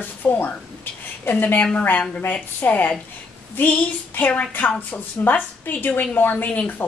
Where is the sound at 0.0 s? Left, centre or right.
Left.